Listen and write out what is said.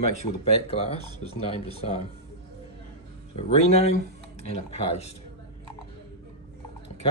Make sure the back glass is named the same. So rename and a paste. Okay.